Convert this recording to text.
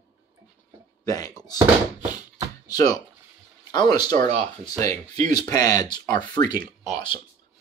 The angles. So, I want to start off and saying fuse pads are freaking awesome.